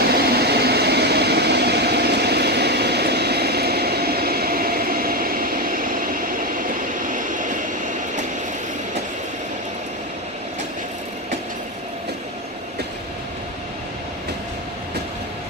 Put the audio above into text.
(no speech)